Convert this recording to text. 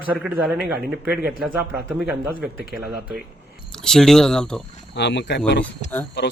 Circuit झाल्याने गाडीने पेट घेतल्याचा प्राथमिक अंदाज व्यक्त केला जातोय. शिर्डीवर चालतो. हा, मग काय? हां?